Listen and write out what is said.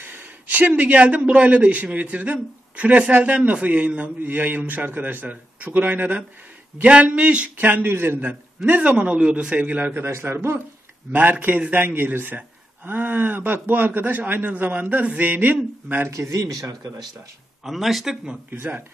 Şimdi geldim burayla da işimi bitirdim. Küreselden nasıl yayılmış arkadaşlar? Çukur aynadan. Gelmiş kendi üzerinden. Ne zaman oluyordu sevgili arkadaşlar bu? Merkezden gelirse. Ha, bak bu arkadaş aynı zamanda Z'nin merkeziymiş arkadaşlar. Anlaştık mı? Güzel.